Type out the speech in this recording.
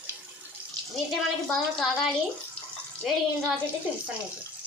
ఇదైతే మనకి బాగా కాగాలి. వేడి అయిన తర్వాత అయితే చూపిస్తాను మీకు.